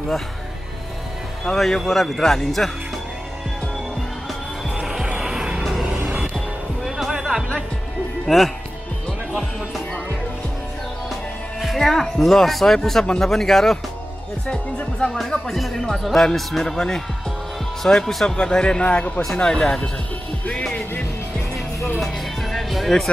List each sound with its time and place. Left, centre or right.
1.4 s speech: centre
4.6 s music: centre
6.3 s music: centre
8.3 s speech: centre
11.6 s speech: centre
14.5 s speech: left
15.4 s speech: centre; by 19.2 s left
19.3 s speech: centre
22.0 s music: centre